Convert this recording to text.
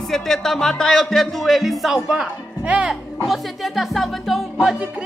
Cê tenta matar, eu tento ele salvar. É, você tenta salvar, então pode crer.